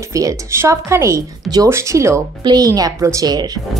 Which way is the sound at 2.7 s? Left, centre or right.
Right.